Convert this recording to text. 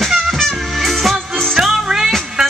This was the story.